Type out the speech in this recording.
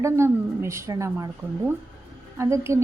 ಎರಡನ್ನು ಮಿಶ್ರಣ ಮಾಡಿಕೊಂಡು ಅದಕ್ಕೆ.